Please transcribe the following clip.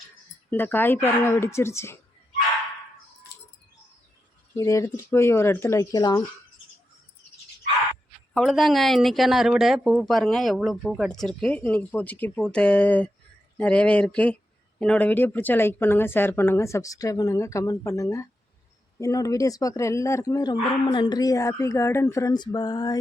இந்த காய் பாருங்கள், வெடிச்சிருச்சு. இதை எடுத்துகிட்டு போய் ஒரு இடத்துல வைக்கலாம். அவ்வளோதாங்க இன்றைக்கான அறுவடை. பூ பாருங்கள், எவ்வளோ பூ கிடச்சிருக்கு. இன்றைக்கி பூச்சிக்கு பூ நிறையவே இருக்குது. என்னோடய வீடியோ பிடிச்சா லைக் பண்ணுங்கள், ஷேர் பண்ணுங்கள், சப்ஸ்கிரைப் பண்ணுங்கள், கமெண்ட் பண்ணுங்கள். என்னோடய வீடியோஸ் பார்க்குற எல்லாருக்குமே ரொம்ப ரொம்ப நன்றி. Happy garden friends, bye.